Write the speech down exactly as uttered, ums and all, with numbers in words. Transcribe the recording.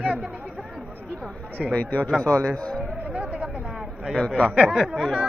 Sí, veintiocho soles el casco.